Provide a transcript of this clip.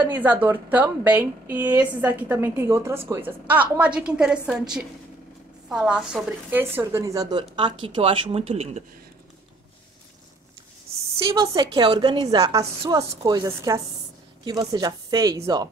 Organizador também, e esses aqui também tem outras coisas. Ah, uma dica interessante falar sobre esse organizador aqui que eu acho muito lindo. Se você quer organizar as suas coisas que você já fez, ó.